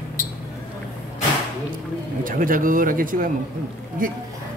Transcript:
자글자글하게 찍어야 이게.